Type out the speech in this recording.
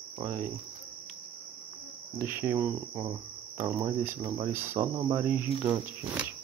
Olha aí. Deixei um, ó, tamanho desse lambari, só lambari gigante, gente.